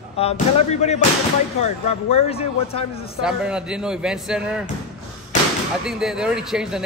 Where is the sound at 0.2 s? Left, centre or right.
Left.